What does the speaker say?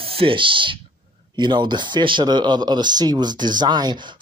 Fish. You know, the fish of the sea was designed.